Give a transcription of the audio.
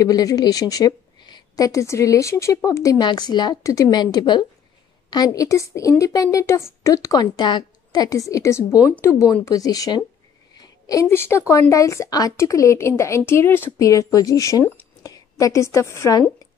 Relationship, that is relationship of the maxilla to the mandible, and it is independent of tooth contact, that is, it is bone to bone position, in which the condyles articulate in the anterior superior position, that is the front.